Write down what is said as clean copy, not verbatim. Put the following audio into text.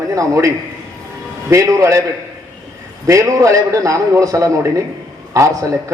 ಮಂದಿ ನಾವು ನೋಡೀವಿ. ಬೇಲೂರು ಹಳೇಬೀಡು, ಬೇಲೂರು ಹಳೇಬೀಡು ನಾನು 7 ಸಲ ನೋಡೀನಿ, 6 ಸಲ.